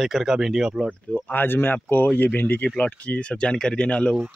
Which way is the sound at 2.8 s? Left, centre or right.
Centre.